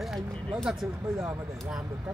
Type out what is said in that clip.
Anh nói thật sự bây giờ mà để làm được các.